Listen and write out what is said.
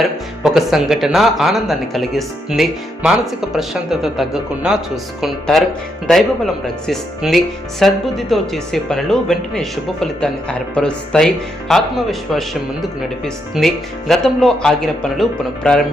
ఒక సంఘటన ఆనందాన్ని కలిగిస్తుంది. మానసిక ప్రశాంతత తగ్గకుండా చూసుకుంటారు. దైవబలం రక్షిస్తుంది. సద్బుద్ధితో చేసే పనులు వెంటనే శుభ ఫలితాన్ని ఏర్పరుస్తాయి. ఆత్మవిశ్వాసం ముందుకు నడిపిస్తుంది. గతంలో ఆగిన పనులు పునఃప్రారంభిస్తారు.